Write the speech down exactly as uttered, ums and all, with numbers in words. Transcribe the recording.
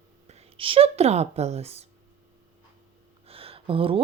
Що трапилось?